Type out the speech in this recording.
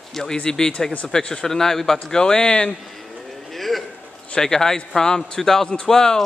Yo, Easy B taking some pictures for the night. We about to go in. Yeah. Shaker Heights Prom 2012.